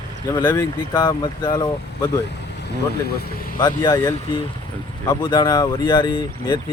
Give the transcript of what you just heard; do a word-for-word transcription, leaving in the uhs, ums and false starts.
જેમાં લવિંગ, તીખા મસાલો બધોય ટોટલિંગ વસ્તુ, બાદિયા, એલચી, આબુદાણા, વરિયાળી, મેથી.